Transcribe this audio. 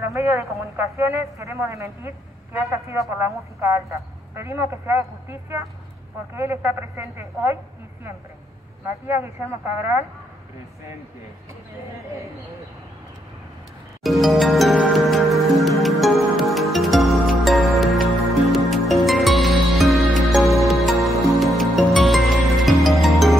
Los medios de comunicaciones queremos desmentir que haya sido por la música alta. Pedimos que se haga justicia porque él está presente hoy y siempre. Matías Guillermo Cabral. Presente.